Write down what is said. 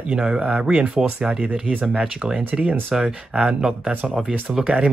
reinforce the idea that he is a magical entity. And so, not that that's not obvious to look at him.